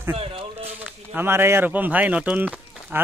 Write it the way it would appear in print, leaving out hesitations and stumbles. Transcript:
আমাৰ এয়া ৰূপম ভাই নতুন।